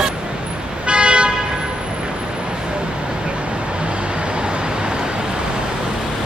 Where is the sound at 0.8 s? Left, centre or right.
Right.